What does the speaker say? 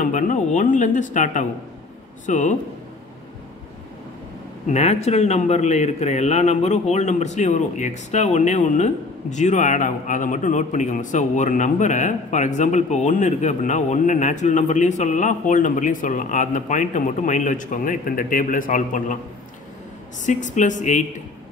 நம்பர்னால் ஒன்லேருந்து ஸ்டார்ட் ஆகும். So natural நம்பரில் இருக்கிற எல்லா நம்பரும் ஹோல் நம்பர்ஸ்லேயும் வரும். எக்ஸ்ட்ரா ஒன்றே ஒன்று ஜீரோ ஆட் ஆகும். அதை மட்டும் நோட் பண்ணிக்கோங்க. ஸோ ஒரு நம்பரை ஃபார் எக்ஸாம்பிள் இப்போ ஒன்று இருக்குது அப்படின்னா ஒன்று நேச்சுரல் நம்பர்லேயும் சொல்லலாம், ஹோல் நம்பர்லேயும் சொல்லலாம். அந்த பாயிண்ட்டை மட்டும் மைண்டில் வச்சுக்கோங்க. இப்போ இந்த டேபிளை சால்வ் பண்ணலாம். 6 + 8.